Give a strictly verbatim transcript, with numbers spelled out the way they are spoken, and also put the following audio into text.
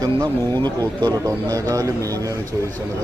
മൂന്ന് പോത്തുകൾ കേട്ടോ. ഒന്നേകാല് മീനാണ് ചോദിച്ചത്.